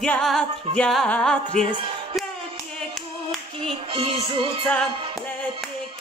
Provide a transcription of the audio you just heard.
Wiatr, wiatr jest, lepię kulki i rzucam, lepię.